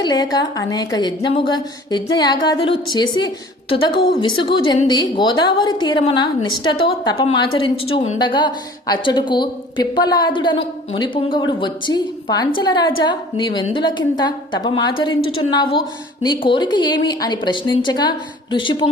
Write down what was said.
లేక అనేక యజ్ఞయాగాదులు చేసి తుదకు విసుగు చెంది గోదావరి తీరమున నిష్ఠతో తపమాచరించుచూ ఉండగా అచ్చటుకు పిప్పలాదుడను మునిపుంగవుడు వచ్చి, పాంచలరాజా, నీవెందులకింత తపమాచరించుచున్నావు? నీ కోరిక ఏమి అని ప్రశ్నించగా.